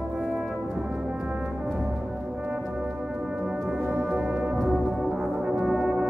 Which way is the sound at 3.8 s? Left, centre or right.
Right.